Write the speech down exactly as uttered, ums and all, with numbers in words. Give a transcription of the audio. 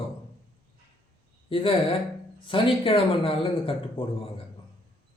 இதை சனிக்கிழமை நாளில் இந்த கட்டு போடுவாங்க.